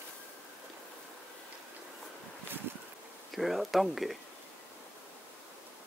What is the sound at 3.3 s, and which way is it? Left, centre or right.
Speech, centre.